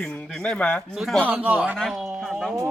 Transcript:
ถึงได้มา สุดยอดก็ นะ